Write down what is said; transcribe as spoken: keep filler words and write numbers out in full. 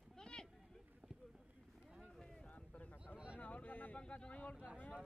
Hold करना, hold करना पंकज, वहीं होल्ड कर, वहीं।